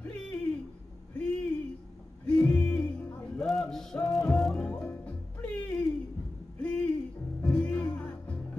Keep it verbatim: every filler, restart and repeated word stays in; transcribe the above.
Please, please, please, I love you so. Please, please, please.